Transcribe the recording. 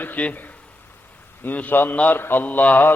Ki, insanlar Allah'a